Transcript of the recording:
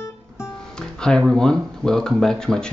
Hi everyone, welcome back to my channel.